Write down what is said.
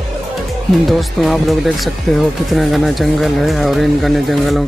दोस्तों आप लोग देख सकते हो कितना घना जंगल है और इन घने जंगलों।